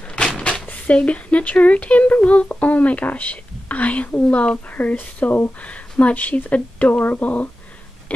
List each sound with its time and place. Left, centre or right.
0.1 s a sound: centre
0.7 s a woman's voice: left
5.6 s a woman's voice: left